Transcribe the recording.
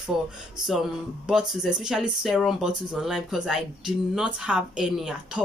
For some bottles, especially serum bottles online, because I did not have any at all.